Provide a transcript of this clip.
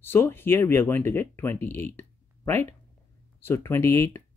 So here we are going to get 28, right? So 28.